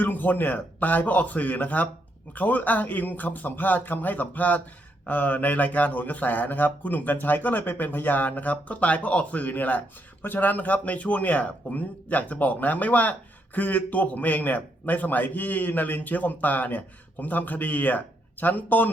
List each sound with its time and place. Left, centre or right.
0.0 s a man's voice: left